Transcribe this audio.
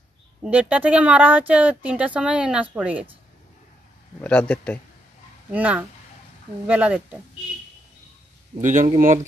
1:30 থেকে মারা হচ্ছে, 3টার সময় নাচ পড়ে গেছে। রাত 1:30টায়? না, বেলা 1:30টায়। দুজন কি মদ?